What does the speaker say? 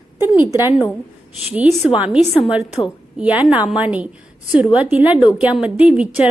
तर मित्रांनो, श्री स्वामी समर्थ या नामाने सुरुवातीला डोक्यामध्ये विचार.